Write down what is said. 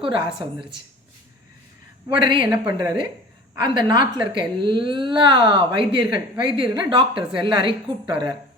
ஒரு ஆசை வந்துருச்சு. உடனே என்ன பண்ணுறாரு, அந்த நாட்டில் இருக்க எல்லா வைத்தியர்கள்னா டாக்டர்ஸ் எல்லாரையும் கூப்பிட்டு வர்றார்.